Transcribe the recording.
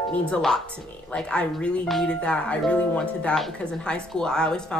means a lot to me. Like, I really needed that. I really wanted that because in high school, I always found